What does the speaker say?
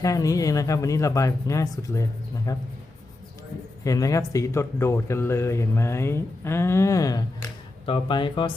แค่นี้เองนะครับ วันนี้ระบายง่ายสุดเลยนะครับ เห็นไหมครับสีโดดๆกันเลยเห็นไหม ต่อไปก็